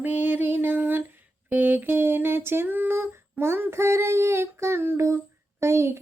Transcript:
മേറിനാൻ. വേഗേന ചെന്നു മന്ഥരയെ കണ്ടു.